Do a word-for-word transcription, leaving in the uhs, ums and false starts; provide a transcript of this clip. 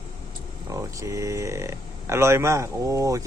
โอเค อร่อยมาก โอ้